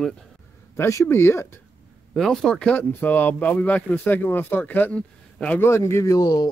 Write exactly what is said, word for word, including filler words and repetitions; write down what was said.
That should be it. Then I'll start cutting. So I'll, I'll be back in a second when I start cutting. And I'll go ahead and give you a little.